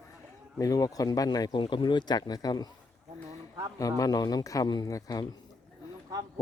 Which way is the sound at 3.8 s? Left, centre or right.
Left.